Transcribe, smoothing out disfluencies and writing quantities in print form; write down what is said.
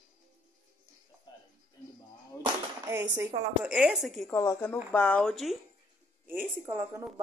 É, isso aí coloca. Esse aqui coloca no balde. Esse coloca no balde.